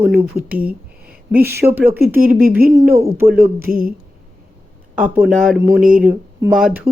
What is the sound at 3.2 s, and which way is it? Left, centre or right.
Speech, right.